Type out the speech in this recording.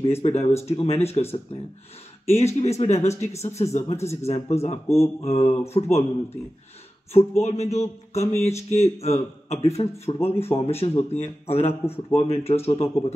Base पे diversity को manage कर सकते हैं। एज की बेस पे डाइवर्सिटी की सबसे ज़बरदस्त एग्जांपल्स आपको फुटबॉल में मिलती हैं। फुटबॉल में जो कम एज के, अब डिफरेंट फुटबॉल की फॉर्मेशन होती हैं, अगर आपको फुटबॉल में इंटरेस्ट हो तो आपको पता।